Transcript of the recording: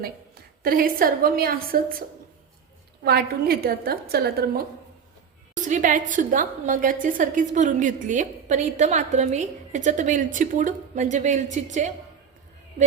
नाही. तर हे सर्व मी असंच वाटून घेते आता. चला तर मग दुसरी बॅचसुद्धा मगाची सारखीच भरून घेतली आहे, पण इथं मात्र मी ह्याच्यात वेलची पूड म्हणजे वेलचीचे.